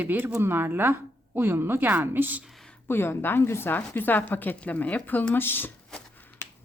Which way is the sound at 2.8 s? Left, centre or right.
Left.